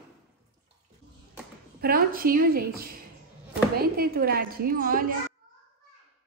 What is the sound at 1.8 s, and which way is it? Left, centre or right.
A woman's voice, right.